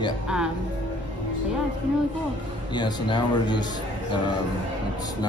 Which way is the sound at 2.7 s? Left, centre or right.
Centre.